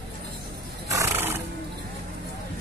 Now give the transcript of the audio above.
(no speech)